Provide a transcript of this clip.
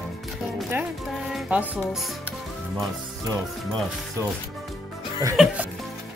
Muscles. Muscles, muscles.